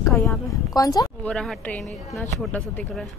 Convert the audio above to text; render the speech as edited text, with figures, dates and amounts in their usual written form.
यहाँ पे कौन सा वो रहा ट्रेन, इतना छोटा सा दिख रहा है।